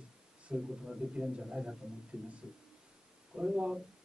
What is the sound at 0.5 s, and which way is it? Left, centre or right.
A man's voice, centre.